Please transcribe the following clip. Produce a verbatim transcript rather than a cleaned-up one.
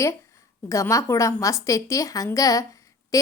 ಘಮ ಕೂಡ ಮಸ್ತ್ ಐತಿ. ಹಂಗೆ.